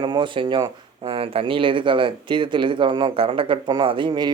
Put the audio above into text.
என்னமோ செஞ்சோம், தண்ணியில் எது தீர்த்தத்தில் எது கலந்தோம், கரண்ட்டை கட் பண்ணோம், அதையும் மீறி.